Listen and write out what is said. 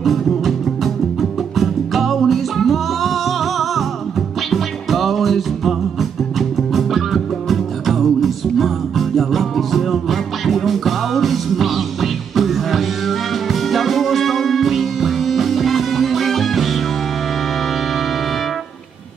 Kaunis maa, kaunis maa, ja kaunis maa, ja Lappi se on, Lappi on kaunis maa, pyhä ja luoston.